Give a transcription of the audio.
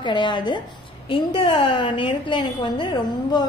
கிடையாது. இந்த நேரத்தில் எனக்கு வந்து ரொம்ப.